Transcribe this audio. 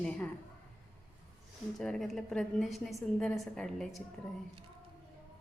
हां, आमच्या वर्गातल्या प्रज्ञेशने सुंदर असं काढलं आहे चित्र हे.